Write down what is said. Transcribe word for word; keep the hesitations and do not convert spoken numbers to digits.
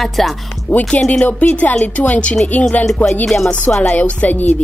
Weekend iliyopita alitua nchini England kwa ajili ya masuala ya usajili.